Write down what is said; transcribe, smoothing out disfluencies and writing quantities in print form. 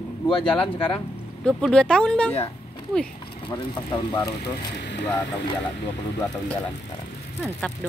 Dua jalan sekarang. 22 tahun, Bang? Iya. Wih. Kemarin pas tahun baru tuh 2 tahun jalan, 22 tahun jalan sekarang. Mantap dong.